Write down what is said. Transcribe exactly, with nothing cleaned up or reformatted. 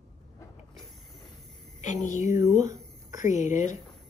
And you created